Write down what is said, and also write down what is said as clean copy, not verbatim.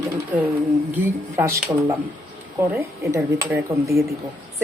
ঘি ব্রাশ করলাম, করে এটার ভিতরে এখন দিয়ে দিব।